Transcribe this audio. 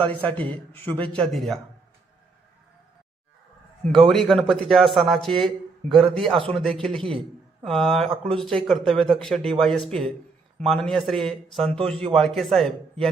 वाटचालीसाठी शुभेच्छा दिल्या. गौरी गणपतीच्या सणाची गर्दी असून देखीलही अकलूजचे कर्तव्यदक्ष DYSP माननीय श्री संतोषजी वाळके साहेब.